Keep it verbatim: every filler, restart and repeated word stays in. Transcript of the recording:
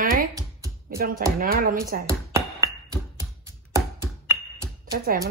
ไม่ต้องใส่นะเราไม่ใส่ ถ้าใส่มัน